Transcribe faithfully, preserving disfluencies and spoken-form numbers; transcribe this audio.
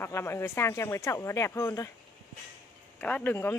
Hoặc là mọi người sang cho em cái chậu nó đẹp hơn thôi. Các bác đừng có.